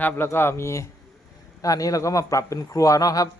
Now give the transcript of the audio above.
ครับ แล้วก็มี ด้านนี้เราก็มาปรับเป็นครัวเนาะครับ